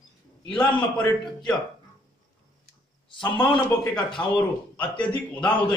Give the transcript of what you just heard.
इलाममा पर्यटकीय सम्भावना बोकेका ठाउँहरू अत्यधिक हुँदाहुँदै।